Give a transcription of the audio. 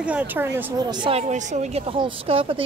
We're going to turn this a little sideways so we get the whole scope of the